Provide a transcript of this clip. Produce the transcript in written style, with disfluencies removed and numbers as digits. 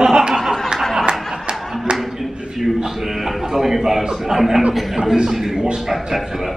Doing interviews, telling about, and what is even more spectacular.